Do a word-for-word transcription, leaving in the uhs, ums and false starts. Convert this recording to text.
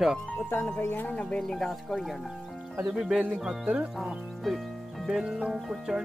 अच्छा। उत्ता न पेई जाना ना बेली घास कोई जाना। अच्छा भी बेली खातर। हाँ। बेलों को चढ़।